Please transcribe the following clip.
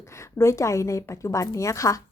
ด้วยใจในปัจจุบันนี้ค่ะ